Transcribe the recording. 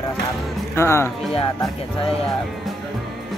Satu. Iya, target saya ya.